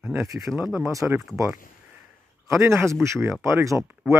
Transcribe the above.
هنا في فنلندا مصاريف كبار. غادي نحسبوا شوية، par exemple.